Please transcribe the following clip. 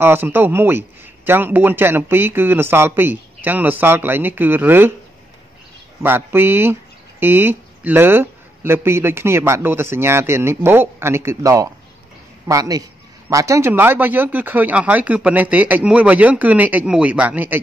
សំទោស1អញ្ចឹង4ចែកនឹង2គឺនៅសល់2អញ្ចឹងនៅសល់កន្លែងនេះគឺរឹសបាទ 2 e លើ2ដូចគ្នាបាទដូរតែសញ្ញាទេនេះបូកអានេះគឺដកបាទនេះបាទអញ្ចឹងចម្លើយរបស់យើងគឺឃើញអស់ហើយគឺប៉ុណ្ណេះទេ x1 របស់យើងគឺនេះ x1 បាទនេះ។